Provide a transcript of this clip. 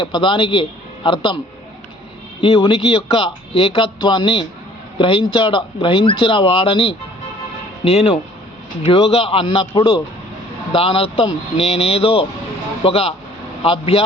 పదానికి అర్థం. ఈ ఉనికి యొక్క ఏకత్వాన్ని గ్రహించినవాడని నేను యోగా అన్నప్పుడు దానర్థం నేనేదో ఒక.